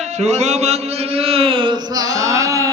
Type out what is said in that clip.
Shubhmangal.